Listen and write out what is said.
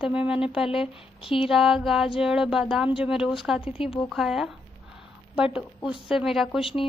में मैंने पहले खीरा, गाजर, बादाम जो मैं रोज़ खाती थी वो खाया, बट उससे मेरा कुछ नहीं।